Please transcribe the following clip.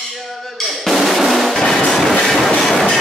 (no speech)